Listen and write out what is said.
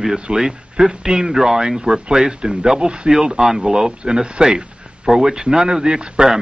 Previously, 15 drawings were placed in double-sealed envelopes in a safe for which none of the